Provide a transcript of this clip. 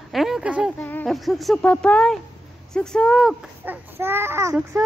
Suk suk bye bye. Suk suk. Suk suk.